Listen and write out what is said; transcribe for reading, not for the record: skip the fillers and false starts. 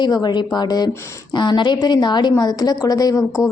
வழிபாடு. நிறைய பேர் இந்த ஆடி மாதத்தில் குலதெய்வ கோவில்.